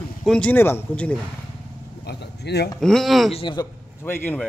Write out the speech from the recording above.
Kuncine, Bang, kuncine, Bang. Ah, tak sini ya. Heeh. Iki sing suwe iki ngono.